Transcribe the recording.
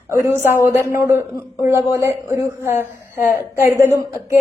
ഒരു സഹോദരനോട് ഉള്ള പോലെ ഒരു കരുതലും ഒക്കെ.